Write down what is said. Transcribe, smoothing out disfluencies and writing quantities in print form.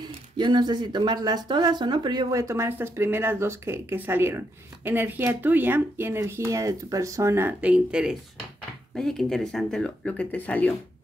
Yo no sé si tomarlas todas o no, pero yo voy a tomar estas primeras dos que salieron. Energía tuya y energía de tu persona de interés. Vaya qué interesante lo que te salió.